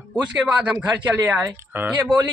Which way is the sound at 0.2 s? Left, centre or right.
Centre.